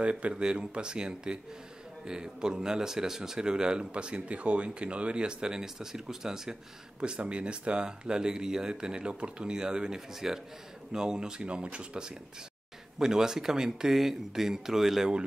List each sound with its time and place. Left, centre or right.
0.0 s speech: right
7.0 s speech: right